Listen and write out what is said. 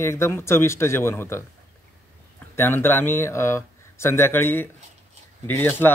एकदम चविष्ट जेवण होतं. त्यानंतर आम्ही संध्याकाळी DDSला.